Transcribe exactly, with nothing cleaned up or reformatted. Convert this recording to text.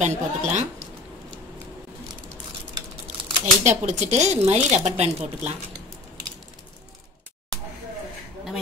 Pant போட்டுக்கலாம். டைட்டாக பிடிச்சிட்டு இது மாதிரி ரப்பர் பேண்ட் போட்டுக்கலாம். நம்ம.